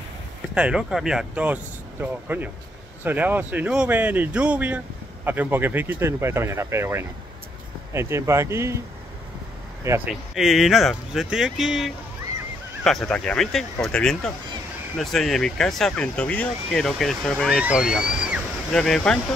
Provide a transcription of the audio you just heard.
Está de loca, mira, todo, coño. Soleado, sin nube, ni lluvia. Hace un poco de fresquito y nube esta mañana, pero bueno. El tiempo aquí es así. Y nada, yo estoy aquí. Paso tranquilamente, como te viento. No estoy en mi casa viendo vídeo, quiero que sobre todo día. Yo veo cuánto.